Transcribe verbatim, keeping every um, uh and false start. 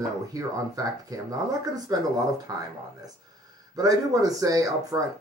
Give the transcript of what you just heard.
Here on FactCam. Now, I'm not going to spend a lot of time on this, but I do want to say up front,